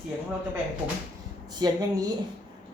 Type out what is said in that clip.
เฉียงเราจะแบ่งผมเฉียงอย่างนี้